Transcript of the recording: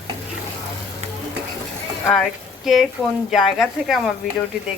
আর কে কোন জায়গা থেকে আমার ভিডিওটি।